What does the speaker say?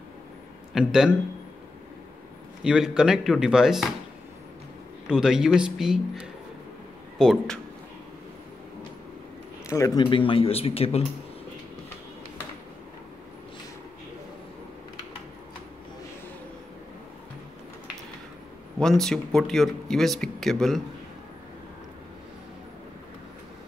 And then you will connect your device to the USB port. Let me bring my USB cable. Once you put your USB cable,